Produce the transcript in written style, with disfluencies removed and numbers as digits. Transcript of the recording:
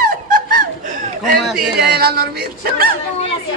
Envidia de la Normita.